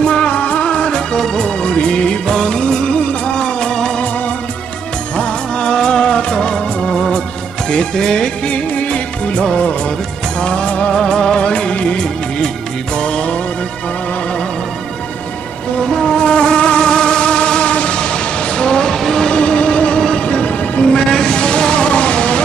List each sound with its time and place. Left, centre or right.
0.0 s music: left
1.6 s music of bollywood: left
5.1 s music of bollywood: left
7.1 s music: left
8.5 s music: left
11.0 s music of bollywood: centre
12.9 s music: left
15.9 s music: centre
19.2 s music: left